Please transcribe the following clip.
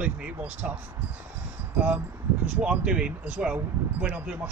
Believe me, it was tough. Because what I'm doing as well, when I'm doing my